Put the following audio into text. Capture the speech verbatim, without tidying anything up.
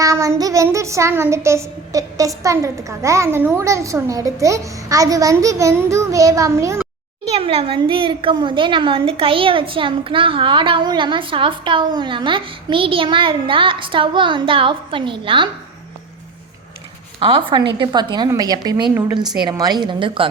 நான் வந்து வெந்துருச்சான்னு வந்து டெஸ்ட் டெஸ்ட் பண்ணுறதுக்காக அந்த நூடுல்ஸ் ஒன்று எடுத்து அது வந்து வெந்தும் வேவாமலையும் மீடியமில் வந்து இருக்கும் போதே நம்ம வந்து கையை வச்சு அமுக்குனா ஹார்டாகவும் இல்லாமல் சாஃப்டாகவும் இல்லாமல் மீடியமாக இருந்தால் ஸ்டவ்வை வந்து ஆஃப் பண்ணிடலாம். ஆஃப் பண்ணிவிட்டு பார்த்தீங்கன்னா நம்ம எப்பயுமே நூடுல்ஸ் செய்கிற மாதிரி இது வந்து.